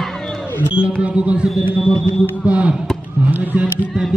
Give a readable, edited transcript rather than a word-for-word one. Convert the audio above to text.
Melakukan dari nomor punggung 4. Sangat cantik tadi.